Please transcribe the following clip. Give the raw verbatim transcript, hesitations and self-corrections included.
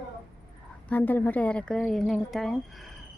பந்தல் மட்டும் இறக்குற evening time.